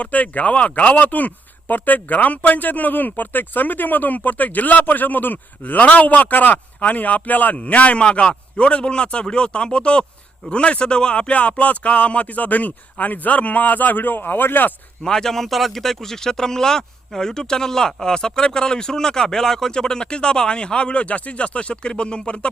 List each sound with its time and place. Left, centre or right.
0.0 s speech: left
15.0 s speech: centre